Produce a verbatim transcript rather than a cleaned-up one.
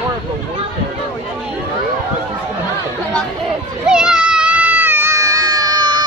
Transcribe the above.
More of a workout. Like he's gonna have to.